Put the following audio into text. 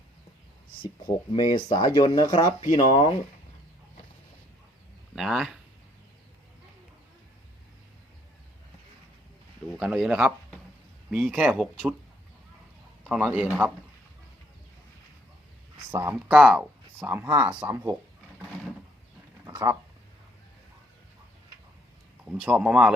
16 เมษายนนะครับพี่น้อง นะ ดูกันเอาเองนะครับ มีแค่ 6 ชุด เท่านั้นเองนะครับ 39 35 36 นะครับ ผมชอบมากๆ